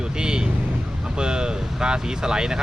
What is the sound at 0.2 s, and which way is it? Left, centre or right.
Vehicle, centre.